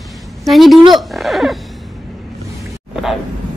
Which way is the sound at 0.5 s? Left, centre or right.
Centre.